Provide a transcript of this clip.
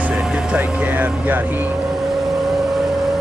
Said, good tight cab, you got heat.